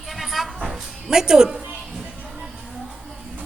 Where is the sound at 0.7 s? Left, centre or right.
Centre.